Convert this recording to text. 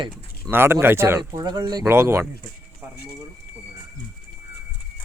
നാടൻ കാഴ്ചകൾ ബ്ലോഗ് 1.